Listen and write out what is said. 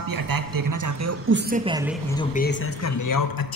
ये अटैक देखना चाहते हो उससे पहले ये जो बेस है इसका लेआउट अच्छे।